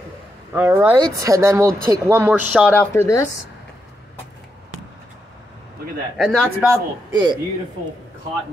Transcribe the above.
All right, and then we'll take one more shot after this. Look at that. And that's about it. Beautiful cotton.